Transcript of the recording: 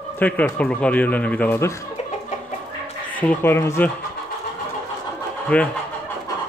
Tekrar kolluklar yerlerine vidaladık. Suluklarımızı ve